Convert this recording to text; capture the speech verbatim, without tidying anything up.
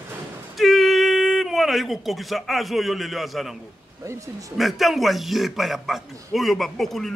Ti mwana ye kokokisa age oyo lelo aza nango. Mais ntango aye epai ya bato oyo babokoli.